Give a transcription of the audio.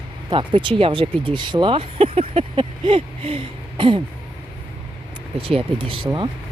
Так, печія вже підійшла. Печія підійшла.